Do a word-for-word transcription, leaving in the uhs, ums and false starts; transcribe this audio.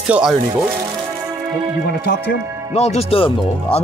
Tell Iron Eagle. You want to talk to him? No, just tell him no. I'm